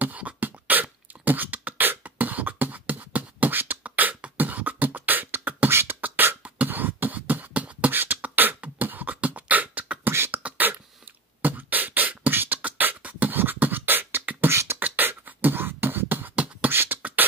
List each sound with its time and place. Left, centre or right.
0.0 s beatboxing: right
5.7 s beatboxing: right
10.1 s beatboxing: right
10.4 s beatboxing: right
14.5 s beatboxing: right
14.8 s beatboxing: right